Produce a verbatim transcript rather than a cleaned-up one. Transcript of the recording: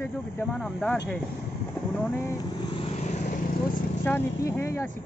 जो विद्यमान आमदार है, उन्होंने जो शिक्षा नीति है या।